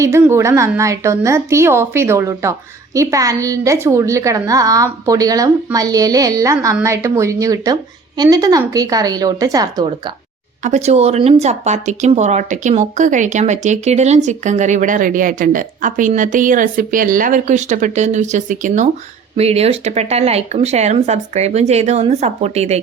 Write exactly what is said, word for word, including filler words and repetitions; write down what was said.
ഇതും കൂടെ നന്നായിട്ടൊന്ന് തീ ഓഫ് ചെയ്തോളൂ കേട്ടോ. ഈ പാനിന്റെ ചൂടിൽ കിടന്ന് ആ പൊടികളും മല്ലിയിലയും എല്ലാം നന്നായിട്ട് മുരിഞ്ഞു കിട്ടും. എന്നിട്ട് നമുക്ക് ഈ കറിയിലോട്ട് ചേർത്ത് കൊടുക്കാം. അപ്പോൾ ചോറിനും ചപ്പാത്തിക്കും പൊറോട്ടയ്ക്കും ഒക്കെ കഴിക്കാൻ പറ്റിയ കിടിലൻ ചിക്കൻ കറി ഇവിടെ റെഡി ആയിട്ടുണ്ട്. അപ്പോൾ ഇന്നത്തെ ഈ റെസിപ്പി എല്ലാവർക്കും ഇഷ്ടപ്പെട്ടു എന്ന് വിശ്വസിക്കുന്നു. വീഡിയോ ഇഷ്ടപ്പെട്ടാൽ ലൈക്കും ഷെയറും സബ്സ്ക്രൈബും ചെയ്ത് ഒന്ന് സപ്പോർട്ട് ചെയ്തേക്കാം.